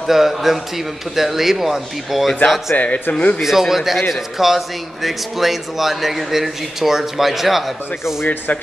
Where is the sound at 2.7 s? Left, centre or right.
Left.